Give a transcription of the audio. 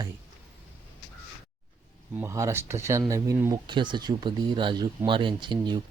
आहे. महाराष्ट्राच्या नवीन मुख्य सचिवपदी राजीव कुमार यांची नियुक्ती.